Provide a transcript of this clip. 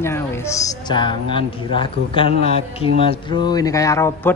Wis, jangan diragukan lagi Mas Bro, ini kayak robot.